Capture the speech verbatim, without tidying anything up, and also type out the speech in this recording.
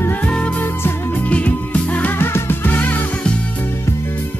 Love will turn the key.